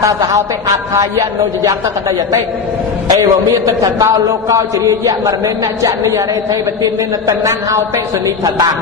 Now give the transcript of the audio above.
សហោតិអដ្ឋាយៈនោចយ៉ាងតតយតិអេវមេទិដ្ឋតោលោកោចរិយមរណេនចនិយរេថេវទាននតនំហោតិសនិថតា។